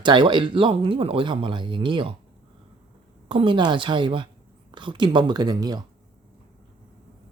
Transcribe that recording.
ใจว่าไอ้ร่องนี้มันเอาไว้ทำอะไรอย่างนี้หรอ ก็ไม่น่าใช่ป่ะเขากินปลาหมึกกันอย่างนี้หรอ?